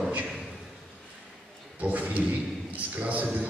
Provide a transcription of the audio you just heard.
Po chwili z klasy wychodzi.